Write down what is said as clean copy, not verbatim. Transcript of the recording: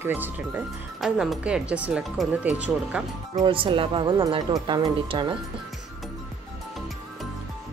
വെച്ചിട്ടുണ്ട്. അത് നമുക്ക് എഡ്ജസിലൊക്കെ ഒന്ന് തേച്ച് കൊടുക്കാം. റോൾസ് എല്ലാ ഭാഗവും നന്നായിട്ട് ഒട്ടാൻ വേണ്ടിയിട്ടാണ്.